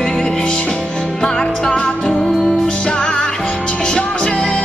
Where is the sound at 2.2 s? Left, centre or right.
Centre.